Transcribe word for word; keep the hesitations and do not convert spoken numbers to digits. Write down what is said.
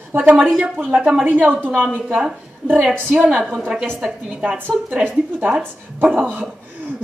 La camarilla, la camarilla autonòmica reacciona contra aquesta activitat. Són tres diputats, però.